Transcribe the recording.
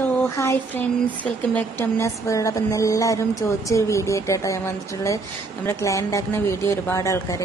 Hi friends, welcome back to Amna's world. അപ്പം എല്ലാവരും ചോദിച്ചൊരു വീഡിയോ ആയിട്ടാട്ടോ ഞാൻ വന്നിട്ടുള്ളത്. നമ്മുടെ ക്ലേ ഉണ്ടാക്കുന്ന വീഡിയോ ഒരുപാട് ആൾക്കാർ